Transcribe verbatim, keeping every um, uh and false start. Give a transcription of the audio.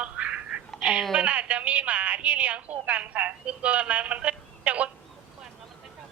เออ มันอาจจะมีหมาที่เลี้ยงคู่กันค่ะ คือตัวนั้นมันก็จะอ้วนๆแล้วมันก็ชอบ